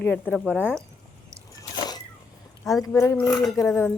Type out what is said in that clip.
எடுத்துகிட்டு போகிறேன். அதுக்கு பிறகு மீதி இருக்கிறத வந்து.